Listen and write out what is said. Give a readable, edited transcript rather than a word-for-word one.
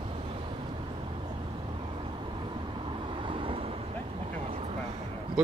Дайте бутылочку, пожалуйста.